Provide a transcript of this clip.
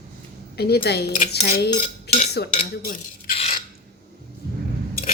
อันนี้แต่ใช้พริกสดนะทุกคน